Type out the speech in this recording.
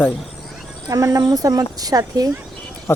আমার নাম মুসাম্মদ সাথী।